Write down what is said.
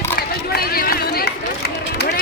જોડાઈ જાય, વાંધો નહીં.